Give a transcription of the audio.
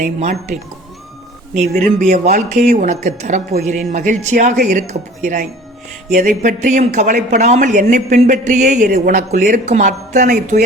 மாற்றிக்கொள். நீ விரும்பிய வாழ்க்கையை உனக்கு தரப்போகிறேன். மகிழ்ச்சியாக இருக்கப் போகிறாய். எதை பற்றியும் கவலைப்படாமல் என்னை பின்பற்றியே இரு. உனக்குள் இருக்கும் அத்தனை துயர.